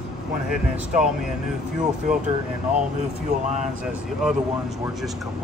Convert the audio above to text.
Went ahead and installed me a new fuel filter and all new fuel lines, as the other ones were just